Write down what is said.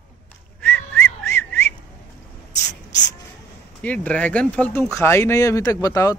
ये ड्रैगन फल तुम खाई नहीं अभी तक, बताओ।